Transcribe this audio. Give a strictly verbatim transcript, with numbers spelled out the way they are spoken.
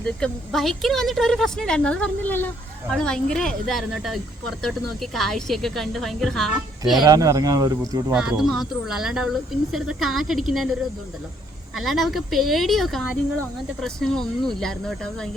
ഇതൊക്കെ ബൈക്കിന് വന്നിട്ട് ഒരു പ്രശ്നമില്ലായിരുന്നു, അത് പറഞ്ഞില്ലല്ലോ. അവള് ഭയങ്കര ഇതായിരുന്നു കേട്ടോ, പുറത്തോട്ട് നോക്കി കാഴ്ചയൊക്കെ കണ്ട് ഭയങ്കര ഹാപ്പി. കയറാനും ഇറങ്ങാനുള്ള ഒരു ബുദ്ധിമുട്ട് മാത്രമേ അത് മാത്രമേ ഉള്ളൂ. അല്ലാണ്ട് അവള് പിന്നെ ചെറുത് കാറ്റടിക്കുന്നതിന്റെ ഒരു ഇതുണ്ടല്ലോ, അല്ലാണ്ട് അവൾക്ക് പേടിയോ കാര്യങ്ങളോ അങ്ങനത്തെ പ്രശ്നങ്ങളോ ഒന്നും ഇല്ലായിരുന്നു കേട്ടോ. അവള് ഭയങ്കര.